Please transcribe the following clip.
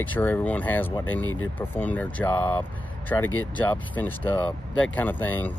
Make sure everyone has what they need to perform their job, try to get jobs finished up, that kind of thing.